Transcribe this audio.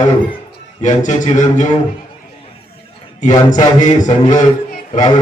राऊळ यांचे चिरंजीव यांचाही संजय राऊळ.